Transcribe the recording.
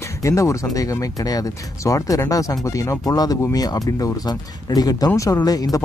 எந்த ஒரு சந்தேகமே கிடையாது. ஸோ அடுத்த ரெண்டாவது சாங் பார்த்தீங்கன்னா பொல்லாத பூமி அப்படின்ற ஒரு சாங். நடிகர் தனுஷ் அவர்களே இந்த